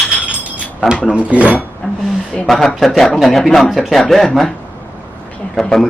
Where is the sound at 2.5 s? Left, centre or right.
Centre.